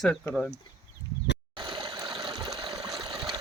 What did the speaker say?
કરો એમ.